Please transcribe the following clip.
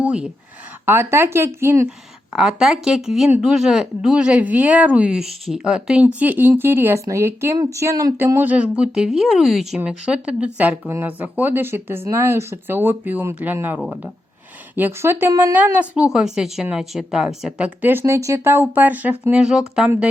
А так як він дуже, дуже віруючий, то интересно, яким чином ти можеш бути віруючим, якщо ти до церкви не заходиш і ти знаєш, що це опіум для народу? Якщо ти мене наслухався чи начитався, так ти ж не читав перших книжок там, де